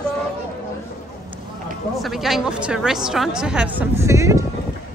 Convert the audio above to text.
So we're going off to a restaurant to have some food.